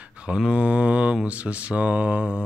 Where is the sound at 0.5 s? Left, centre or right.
Right.